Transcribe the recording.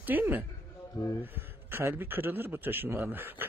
Değil mi? Kalbi kırılır bu taşın vallahi.